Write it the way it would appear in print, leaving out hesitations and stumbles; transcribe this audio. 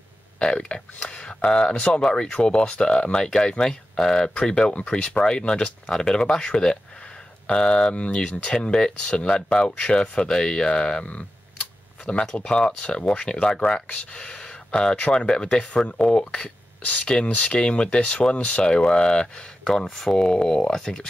There we go. An Assault on Blackreach Warboss that a mate gave me, pre-built and pre-sprayed, and I just had a bit of a bash with it. Using tin bits and lead belcher for the metal parts, washing it with Agrax. Trying a bit of a different orc skin scheme with this one, so gone for, I think it was